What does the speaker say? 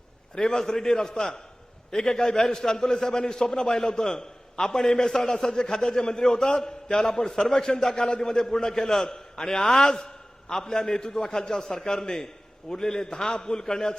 रेवस रेड्डी रस्ता, एकेकाळी बॅरिस्टर अंतुले साहेबांनी स्वप्न पाहिलं होतं. आपण MSRDC खात्याचे मंत्री होतात, त्याला आपण सर्वेक्षण त्या कालावधीमध्ये पूर्ण केलं आणि आज आपल्या नेतृत्वाखालच्या सरकारने उरलेले 10 पूल करण्याचं.